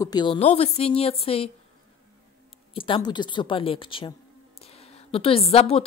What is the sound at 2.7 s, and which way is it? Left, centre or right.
Speech, centre.